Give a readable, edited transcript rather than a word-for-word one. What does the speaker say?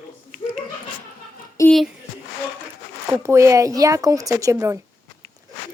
I kupuję, jaką chcecie broń.